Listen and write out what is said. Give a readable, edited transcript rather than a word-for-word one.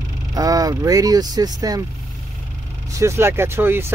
Radio system. It's just like I told you, it's